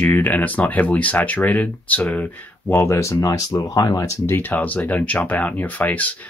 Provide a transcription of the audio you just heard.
And it's not heavily saturated. So while there's some nice little highlights and details, they don't jump out in your face.